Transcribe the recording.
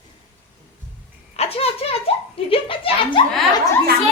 আচ্ছা আচ্ছা আচ্ছা, ভিডিও কাছে আচ্ছা। হ্যাঁ।